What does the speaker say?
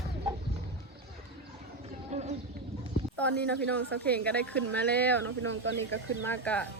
ตอนนี้เนาะพี่น้องสาวเข่งก็ได้ขึ้นมาแล้วเนาะพี่น้องตอนนี้ก็ขึ้นมากะ